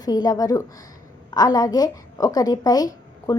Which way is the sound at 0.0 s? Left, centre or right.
Centre.